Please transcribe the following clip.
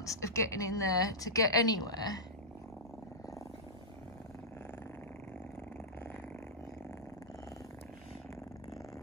Of getting in there to get anywhere.